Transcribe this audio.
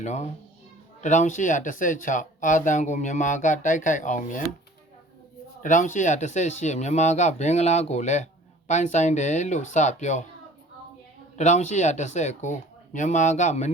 လွန်1816အာသံကိုမြန်မာကတိုက်ခိုက်အောင်မြင်1818မြန်မာကဘင်္ဂလားကိုလည်းပိုင်ဆိုင်တယ်လို့စပြော1819မြန်မာကမ